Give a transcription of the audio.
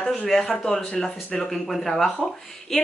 Os voy a dejar todos los enlaces de lo que encuentre abajo. Y en